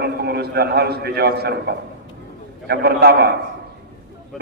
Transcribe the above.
Pengurus dan harus dijawab serempak. Yang pertama,